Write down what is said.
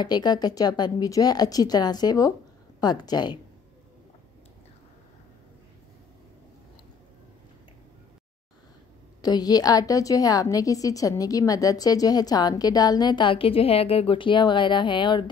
आटे का कच्चापन भी जो है अच्छी तरह से वो पक जाए। तो ये आटा जो है आपने किसी छन्नी की मदद से जो है छान के डालना है, ताकि जो है अगर गुठलियाँ वगैरह हैं और।